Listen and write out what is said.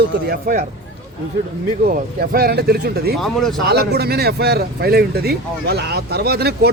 అవుతుంది ఎఫ్ఐఆర్. మీకు ఎఫ్ఐఆర్ అంటే తెలిసి ఉంటది. మామూలు వాళ్ళకు కూడా మీద ఎఫ్ఐఆర్ ఫైల్ అయి ఉంటది. వాళ్ళు ఆ తర్వాతనే కోర్టు.